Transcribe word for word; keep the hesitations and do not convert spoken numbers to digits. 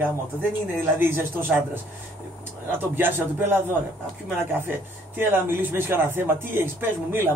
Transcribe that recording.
Γαμώτο. Δεν είναι δηλαδή ζεστός άντρας. Να τον πιάσει, να του πει, έλα εδώ, ρε, να πιούμε ένα καφέ. Τι έλα να μιλήσουμε, έχεις κανένα θέμα, τι έχεις, πες μου, μίλα.